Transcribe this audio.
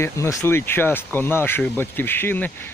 Несли частку нашої батьківщини.